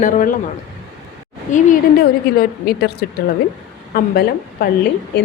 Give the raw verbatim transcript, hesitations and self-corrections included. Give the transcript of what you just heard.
കിണർ വെള്ളമാണ്. ഈ വീടിന്റെ ഒരു കിലോമീറ്റർ ചുറ്റളവിൽ അമ്പലം, പള്ളി.